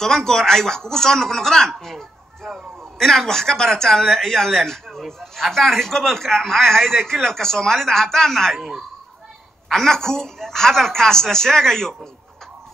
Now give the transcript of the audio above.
10 goor ay wax kugu soo noqnoqdaan inaad wax ka barataan ayaan leenahay. Haddaan gobolka maxay ahayde kilalka Soomaalida haddaan nahay, annaku hadalkaas la sheegayo.